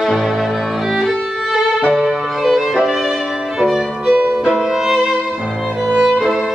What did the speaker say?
(no speech)